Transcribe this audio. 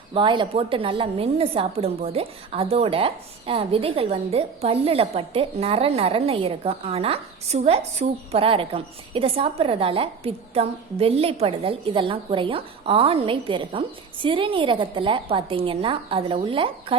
வாயில் போட்டு நல்லா மென்று சாப்பிடும்போது அதோட விதைகள் வந்து பல்லுல பட்டு நர நரன்னு இருக்கும். ஆனால் சுவை சூப்பராக இருக்கும். இதை சாப்பிட்றதால பித்தம், வெள்ளைப்படுதல் இதெல்லாம் குறையும், ஆண்மை பெருகும். சிறுநீரகத்தில் பார்த்தீங்கன்னா அதில் உள்ள